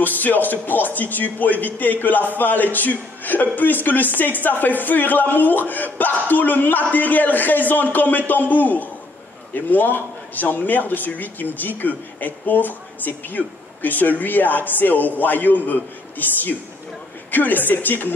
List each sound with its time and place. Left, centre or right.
0.0 s speech: left